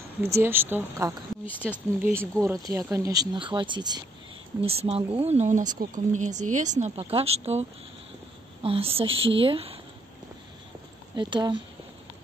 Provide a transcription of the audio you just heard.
Где, что, как. Естественно, весь город я, конечно, охватить не смогу, но, насколько мне известно, пока что София — это